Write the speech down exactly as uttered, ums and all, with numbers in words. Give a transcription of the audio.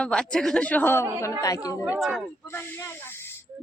বাচ্চাগুলো সব ওখানে তাকিয়ে রয়েছে।